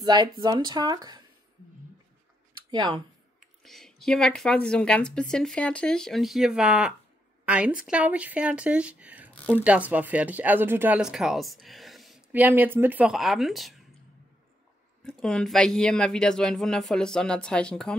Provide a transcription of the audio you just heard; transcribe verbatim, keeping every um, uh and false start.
Seit Sonntag. Ja. Hier war quasi so ein ganz bisschen fertig und hier war eins, glaube ich, fertig. Und das war fertig. Also totales Chaos. Wir haben jetzt Mittwochabend. Und weil hier mal wieder so ein wundervolles Sonderzeichen kommt.